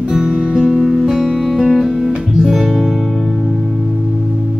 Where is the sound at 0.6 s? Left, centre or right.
Centre.